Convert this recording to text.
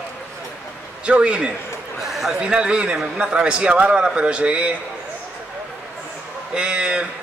Yo vine, al final vine, una travesía bárbara, pero llegué.